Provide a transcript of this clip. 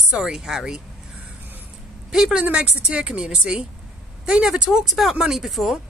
Sorry, Harry. People in the Mexiteer community, they never talked about money before.